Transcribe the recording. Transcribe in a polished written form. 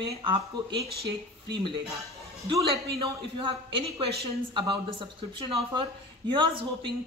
में आपको एक shake free मिलेगा। Do let me know if you have any questions about the subscription offer. Here's hoping.